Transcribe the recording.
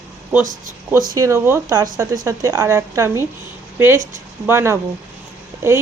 কষিয়ে নেবো। তার সাথে সাথে আর একটা আমি পেস্ট বানাবো। এই।